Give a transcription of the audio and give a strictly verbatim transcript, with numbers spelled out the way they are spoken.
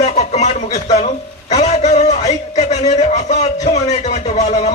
ఒక్క మాట ముగిస్తాను. కళాకారుల ఐక్యత అనేది అసాధ్యం అనేటువంటి వాళ్ళ.